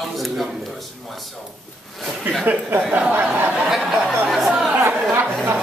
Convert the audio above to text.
I was a young person myself.